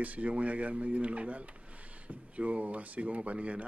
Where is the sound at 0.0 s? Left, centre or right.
Right.